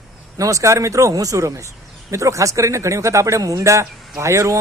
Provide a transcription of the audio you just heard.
નમસ્કાર મિત્રો, હું છું રમેશ. મિત્રો, ખાસ કરીને ઘણી વખત આપણે મુંડા વાયર.